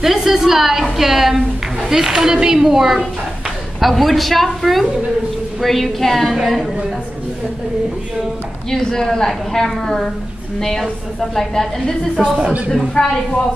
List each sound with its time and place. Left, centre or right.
0.0 s a woman's voice: centre
8.6 s a woman's voice: centre
12.2 s speech: right
13.0 s speech: left